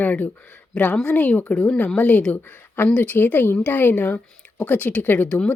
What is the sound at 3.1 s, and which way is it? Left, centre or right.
Speech, left.